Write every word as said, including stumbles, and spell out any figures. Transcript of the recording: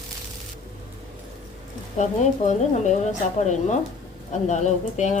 பாருங்க, இப்போ வந்து நம்ம எவ்வளோ சாப்பாடு வேணுமோ அந்த அளவுக்கு தேங்காய்.